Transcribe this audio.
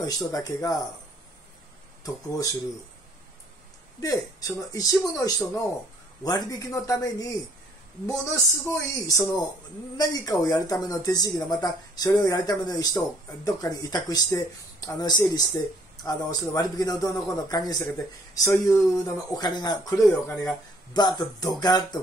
の人だけが得をする。で、その一部の人の割引のために、ものすごい、その何かをやるための手続きの、またそれをやるための人をどっかに委託して、整理して、その割引のどうのこうの還元されて、そういうののお金が、黒いお金がバーッとドカッと。